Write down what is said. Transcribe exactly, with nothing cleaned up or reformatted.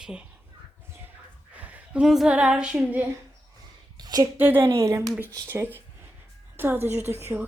Şey. Bunun zararı şimdi çiçekte deneyelim bir çiçek. Sadece döküyor.